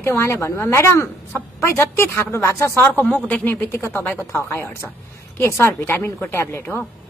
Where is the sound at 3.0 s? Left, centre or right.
Centre.